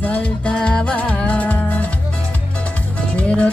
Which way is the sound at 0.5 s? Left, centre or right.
Centre.